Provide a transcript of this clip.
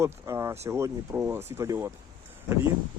А сьогодні про світлодіод.